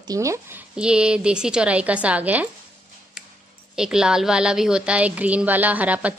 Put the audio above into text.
हैं। ये देसी चौराई का साग है। एक लाल वाला भी होता है, एक ग्रीन वाला हरा पत्ता।